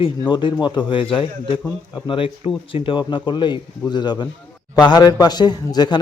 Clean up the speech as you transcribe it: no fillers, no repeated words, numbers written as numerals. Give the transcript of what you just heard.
নদীর মতো হয়ে যায়। দেখুন, আপনারা একটু চিন্তা ভাবনা করলেই বুঝে যাবেন। পাহাড়ের পাশে যেখানে।